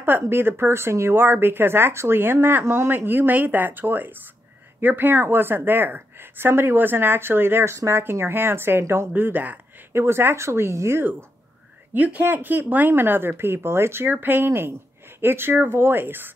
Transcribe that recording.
Up and be the person you are, because actually in that moment, you made that choice. Your parent wasn't there. Somebody wasn't actually there smacking your hand saying, don't do that. It was actually you. You can't keep blaming other people. It's your painting. It's your voice.